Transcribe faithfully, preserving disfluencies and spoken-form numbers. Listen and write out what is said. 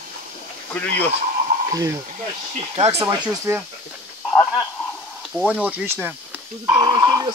Клюет. Клюет. Как самочувствие? Отлично. Понял, отлично.